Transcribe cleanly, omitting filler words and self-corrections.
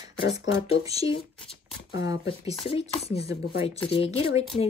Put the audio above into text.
Расклад общий. Подписывайтесь, не забывайте реагировать на